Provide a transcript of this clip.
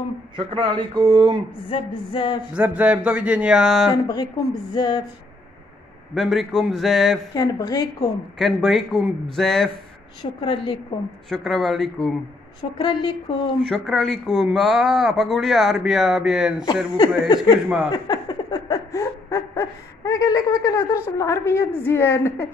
شكرا عليكم. بزاف بزاف. بزاف بزاف. Do widzenia. كنبغيكم بزاف. بنبغيكم بزاف. كنبغيكم. كنبغيكم بزاف. شكرا لكم. شكرا عليكم. شكرا لكم. شكرا لكم. Ah, parler عربية bien, s'il vous plaît. Excuse-moi. قال لك ما كنهضرش بالعربية مزيان.